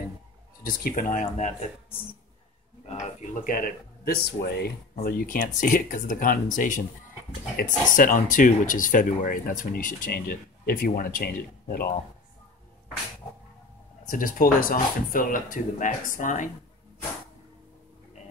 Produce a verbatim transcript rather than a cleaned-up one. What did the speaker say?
So just keep an eye on that. That's, uh, if you look at it this way, although you can't see it because of the condensation, it's set on two, which is February. That's when you should change it, if you want to change it at all. So just pull this off and fill it up to the max line.